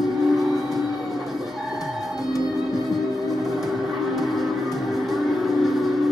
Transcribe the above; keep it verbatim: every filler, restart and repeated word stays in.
(no speech)